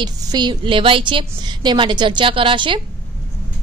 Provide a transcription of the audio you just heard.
Fee લેવાય છે તે માટે ચર્ચા કરાશે.